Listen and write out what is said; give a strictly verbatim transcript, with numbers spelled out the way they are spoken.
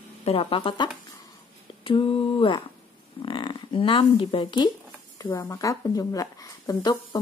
Berapa kotak? dua. Nah, enam dibagi dua, maka penjumlah bentuk.